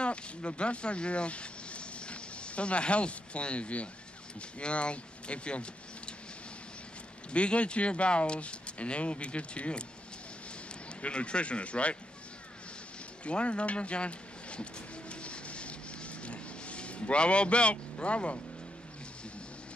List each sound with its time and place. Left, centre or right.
0.0 s speech: left
7.3 s speech: left
11.0 s speech: left
13.2 s a sound: left